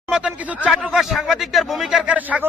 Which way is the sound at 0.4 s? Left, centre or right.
Centre.